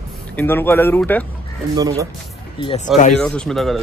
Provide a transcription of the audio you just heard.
इन दोनों का अलग रूट है, इन दोनों का। Yes, और मेरा सुष्मिता का अलग।